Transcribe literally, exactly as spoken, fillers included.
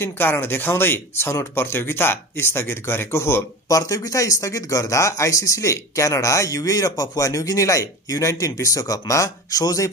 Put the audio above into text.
कारण देखाउँदै छनौट प्रतियोगिता स्थगित गरेको हो। प्रतियोगिता स्थगित गर्दा आईसीसीले Canada, UAE raw Papua न्युगिनीलाई you nineteen विश्वकपमा सोझै।